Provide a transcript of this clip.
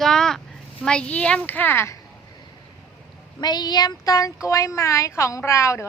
ก็มาเยี่ยมค่ะ มาเยี่ยมต้นกล้วยไม้ของเราเดี๋ยว